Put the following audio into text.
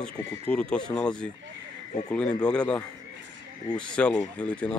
Kulturu, to se nalazi u okolini Beograda, u selu ili ti.